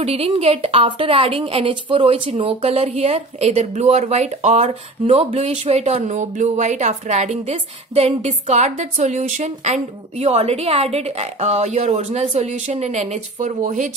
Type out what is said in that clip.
You didn't get after adding NH4OH no color here, either blue or white, or no bluish white or no blue white after adding this, then discard that solution, and you already added your original solution in NH4OH.